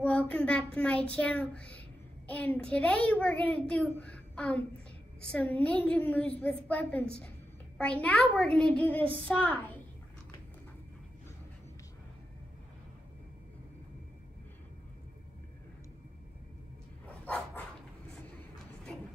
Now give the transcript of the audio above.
Welcome back to my channel, and today we're gonna do some ninja moves with weapons. Right now we're gonna do this sai.